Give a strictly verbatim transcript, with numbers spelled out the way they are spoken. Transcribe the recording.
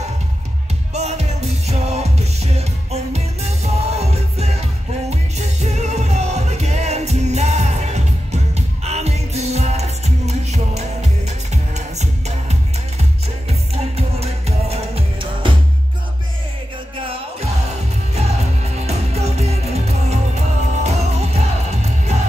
But then we jump the ship, oh man, that water flip. But we should do it all again tonight. I think that life's too short, it's passing by. So if we're gonna go it up, go big or go. Go, go, go big or go home. Go, go.